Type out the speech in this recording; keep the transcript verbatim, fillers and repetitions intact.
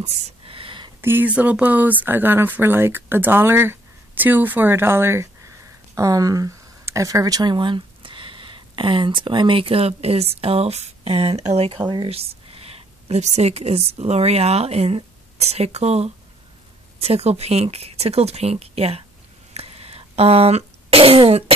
These little bows, I got them for like a dollar, two for a dollar, um, at Forever twenty-one. And my makeup is e l f and L A Colors. Lipstick is L'Oreal in Tickle, Tickle Pink, Tickled Pink, yeah. Um,